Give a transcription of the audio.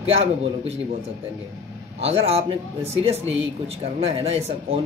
क्या मैं बोलूँ, कुछ नहीं बोल सकता इनके। अगर आपने सीरियसली कुछ करना है ना, इस।